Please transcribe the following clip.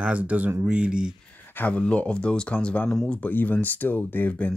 Doesn't really have a lot of those kinds of animals, but even still, they've been